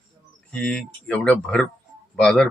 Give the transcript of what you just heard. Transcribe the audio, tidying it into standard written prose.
की एवढ्या भर बाजार.